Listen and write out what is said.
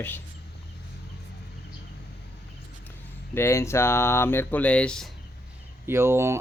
Then sa Miyerkules, yung